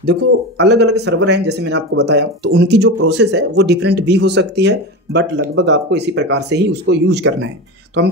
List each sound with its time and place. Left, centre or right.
0.0 s speech: right